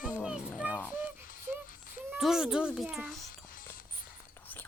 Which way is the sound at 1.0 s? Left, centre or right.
Left.